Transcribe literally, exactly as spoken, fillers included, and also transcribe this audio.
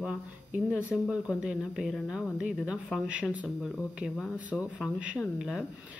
இந்த சிம்பிளுக்கு வந்து என்ன பேருன்னா வந்து இதுதான் ஃபங்க்ஷன் சிம்பிள், ஓகேவா? ஸோ ஃபங்க்ஷனில்.